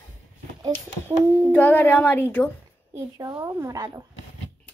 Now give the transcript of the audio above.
Es un... Yo agarré amarillo. Y yo morado.